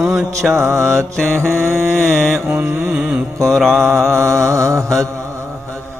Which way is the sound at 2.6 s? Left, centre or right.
Right.